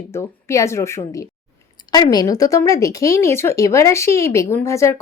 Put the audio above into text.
পেঁয়াজ রসুন দিয়ে। আর মেনু তো তোমরা দেখেই নিয়েছো। এবার আসি এই বেগুন ভাজার।